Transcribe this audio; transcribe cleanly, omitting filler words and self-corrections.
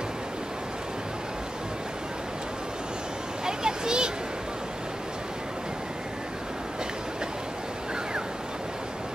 Allez, Cathy.